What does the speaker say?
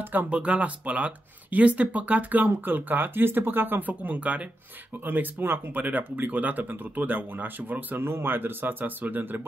Că am băgat la spălat, este păcat că am călcat, este păcat că am făcut mâncare. Îmi expun acum părerea publică odată pentru totdeauna și vă rog să nu mai adresați astfel de întrebări.